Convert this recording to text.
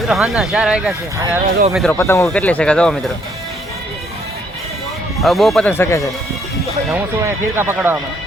મિત્રો, સાંજના 4 વાગ્યા છે અને હવે જો મિત્રો, પતંગો કેટલી શકે. જો મિત્રો, હવે બહુ પતંગ શકે છે અને હું શું અહીંયા ફિરકા પકડવામાં.